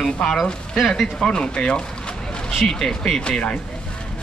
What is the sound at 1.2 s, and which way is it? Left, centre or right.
Speech, left.